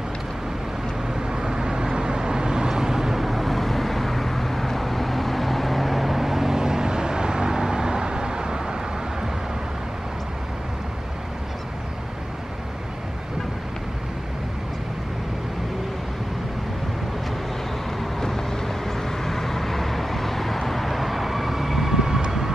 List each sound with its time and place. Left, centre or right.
1.3 s vehicle: right
3.3 s vehicle: centre; by 8.7 s right
18.2 s vehicle: centre